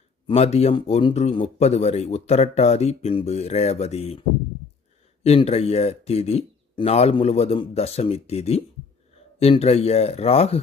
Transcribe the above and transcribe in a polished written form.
மதியம் 1:30 வரை உத்தரட்டாதி, பின்பு ரேவதி. இன்றைய திதி நாள் முழுவதும் தசமி திதி. இன்றைய ராகு.